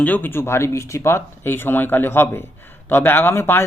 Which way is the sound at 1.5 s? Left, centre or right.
Left.